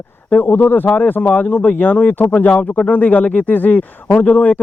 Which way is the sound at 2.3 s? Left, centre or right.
Left.